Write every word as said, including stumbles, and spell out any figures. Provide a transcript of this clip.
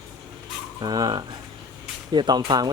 อ่า พี่อะตอมฟาร์ม